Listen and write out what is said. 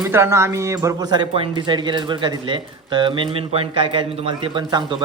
मित्रांनो, आम्ही भरपूर सारे पॉईंट डिसाईड केले बरं का तिथले. तर main main point काय काय मी तुम्हाला ते पण सांगतो.